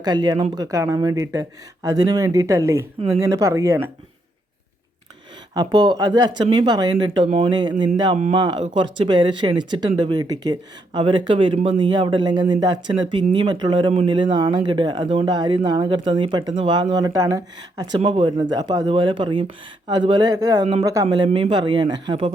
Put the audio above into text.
കല്യാണം ഒക്കെ കാണാൻ വേണ്ടിയിട്ട്, അതിന് വേണ്ടിയിട്ടല്ലേ എന്നിങ്ങനെ പറയുകയാണ്. അപ്പോൾ അത് അച്ചമ്മയും പറയുന്നുണ്ട് കേട്ടോ, മോനെ നിന്റെ അമ്മ കുറച്ച് പേരെ ക്ഷണിച്ചിട്ടുണ്ട് വീട്ടിലേക്ക്, അവരൊക്കെ വരുമ്പോൾ നീ അവിടെ ഇല്ലെങ്കിൽ നിന്റെ അച്ഛനെ പിന്നെയും മറ്റുള്ളവരെ മുന്നിൽ നാണം കെടുക, അതുകൊണ്ട് ആരെയും നാണം കെടുത്താൽ നീ പെട്ടെന്ന് വാ എന്ന് പറഞ്ഞിട്ടാണ് അച്ചമ്മ പോരുന്നത്. അപ്പോൾ അതുപോലെ പറയും, അതുപോലെ നമ്മുടെ കമലമ്മയും പറയുകയാണ്. അപ്പോൾ.